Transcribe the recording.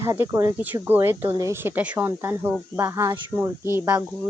হাতে কোনো কিছু গড়ে তোলে, সেটা সন্তান হোক বা হাঁস মুরগি বা গরু।